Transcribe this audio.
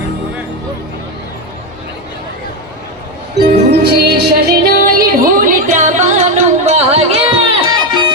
ગુંજે શરણાઈ ઢોલ ત્રાબાનું વાગે.